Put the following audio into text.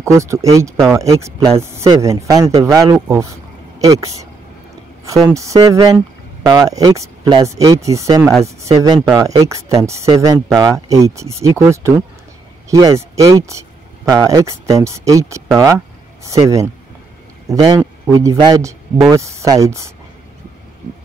Equals to 8 power x plus 7. Find the value of x. From 7 power x plus 8 is same as 7 power x times 7 power 8 is equals to, here is 8 power x times 8 power 7. Then we divide both sides.